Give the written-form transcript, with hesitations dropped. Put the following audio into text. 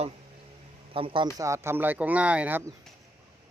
ทำความสะอาดทำอะไรก็ง่ายนะครับ